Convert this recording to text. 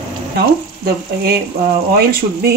Now the oil should be